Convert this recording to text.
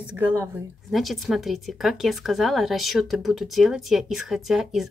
Головы. Значит, смотрите, как я сказала, расчеты буду делать я исходя из